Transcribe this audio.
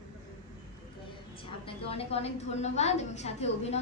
আচ্ছা, আপনাকে অনেক অনেক ধন্যবাদ এবং সাথে অভিনন্দন।